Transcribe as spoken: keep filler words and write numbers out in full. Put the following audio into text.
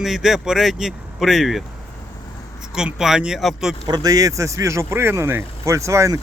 Йде передній привід. В компанії авто продається свіжопригнаний Volkswagen.